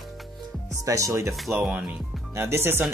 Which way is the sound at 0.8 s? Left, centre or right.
Right.